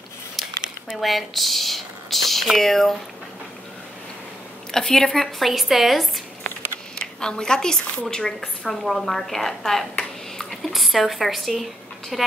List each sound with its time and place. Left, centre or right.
1.0 s speech: centre
4.7 s speech: centre
7.0 s a woman's voice: centre
10.7 s a woman's voice: centre